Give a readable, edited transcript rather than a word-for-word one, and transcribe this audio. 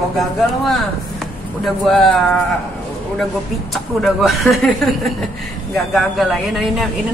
Kalau gagal mah udah gua picek, udah gua nggak gagal lah. Ini.